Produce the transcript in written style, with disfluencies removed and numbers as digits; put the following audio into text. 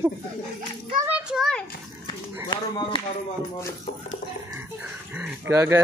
मारो मारो मारो मारो मारो। क्या?